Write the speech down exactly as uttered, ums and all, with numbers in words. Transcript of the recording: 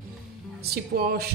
Si può.